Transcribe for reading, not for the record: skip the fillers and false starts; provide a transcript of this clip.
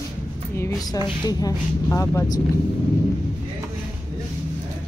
ये भी शर्ट ही है हाफ बाजू की।